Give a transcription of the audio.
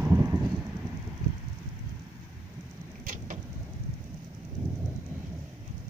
(no speech)